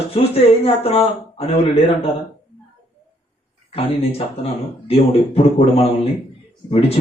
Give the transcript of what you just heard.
చూస్తే ఏం చేస్తున్నా అనేవాళ్ళు లేరంటారా? కానీ నేను చెప్తున్నాను, దేవుడు ఎప్పుడు కూడా మనల్ని విడిచి.